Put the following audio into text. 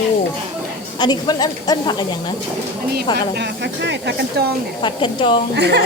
อันนี้มันเอิ้นผักอะไรอย่างนะ อันนี้ ผักอะไร ผักค่ายผักกันจองเนี่ย ผัดกันจองเหรอ?